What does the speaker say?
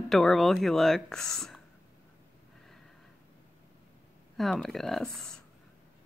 Adorable he looks. Oh my goodness.